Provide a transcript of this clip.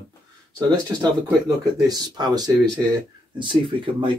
So let's just have a quick look at this power series here and see if we can make